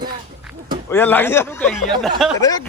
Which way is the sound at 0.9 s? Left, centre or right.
Centre.